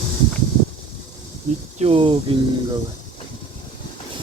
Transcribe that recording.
이쪽인 것 같아요.